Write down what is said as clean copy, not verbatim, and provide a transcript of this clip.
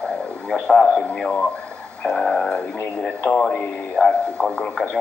Il mio staff, i miei direttori, anzi colgo l'occasione.